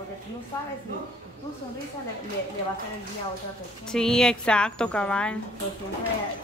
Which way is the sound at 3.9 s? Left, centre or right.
Centre.